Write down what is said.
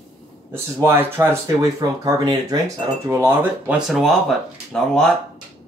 This is why I try to stay away from carbonated drinks. I don't do a lot of it. Once in a while, but not a lot.